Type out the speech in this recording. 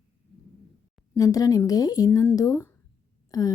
ನಂತರ ನಿಮಗೆ ಇನ್ನೊಂದು.